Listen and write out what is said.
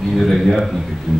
Невероятно каким.